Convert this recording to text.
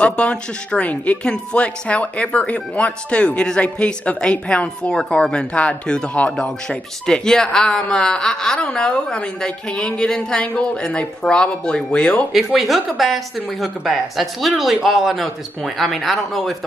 A bunch of string. It can flex however it wants to. It is a piece of 8-pound fluorocarbon tied to the hot dog shaped stick. Yeah, I don't know. I mean, they can get entangled, and they probably will. If we hook a bass, then we hook a bass. That's literally all I know at this point. I mean, I don't know if the